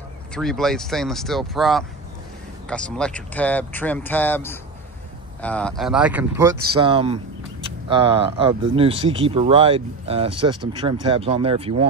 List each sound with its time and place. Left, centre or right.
0.3 s speech: centre